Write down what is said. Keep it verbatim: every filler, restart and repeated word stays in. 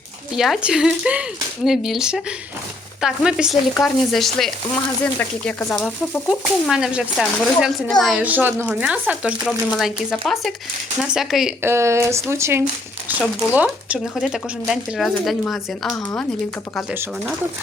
П'ять, не більше. Так, ми після лікарні зайшли в магазин, так як я казала, по покупку. У мене вже все, в морозилці немає жодного м'яса, тож зроблю маленький запасик на всякий е, случай, щоб було, щоб не ходити кожен день три рази в день в магазин. Ага, Нелінка показує, що вона тут.